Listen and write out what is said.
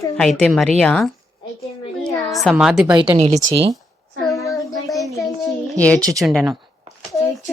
అయితే మరియా సమాధి బయట నిలిచి ఏడ్చుచుండెను.